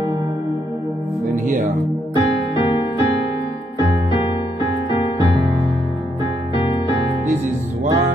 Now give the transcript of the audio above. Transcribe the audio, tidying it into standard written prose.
Then here, this is 1.